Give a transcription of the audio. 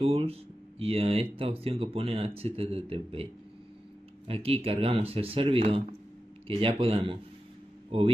Tools y a esta opción que pone HTTP. Aquí cargamos el servidor, que ya podemos o.